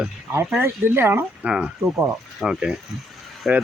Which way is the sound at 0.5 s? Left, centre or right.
Right.